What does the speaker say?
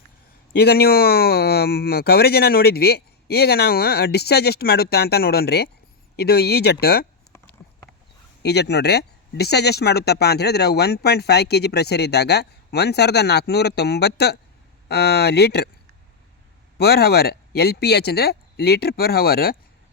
ಈಗ ನೀವು ಕವರೇಜನ್ನು ನೋಡಿದ್ವಿ. ಈಗ ನಾವು ಡಿಸ್ಚಾರ್ಜ್ ಎಷ್ಟು ಮಾಡುತ್ತಾ ಅಂತ ನೋಡೋಣ ರೀ. ಇದು ಈ ಜೆಟ್ ನೋಡ್ರಿ, ಡಿಸ್ಚಾರ್ಜ್ ಎಷ್ಟು ಮಾಡುತ್ತಪ್ಪ ಅಂತ ಹೇಳಿದ್ರೆ, 1.5 kg pressure ಇದ್ದಾಗ 1490 litre per hour. LPH ಅಂದರೆ litre per hour.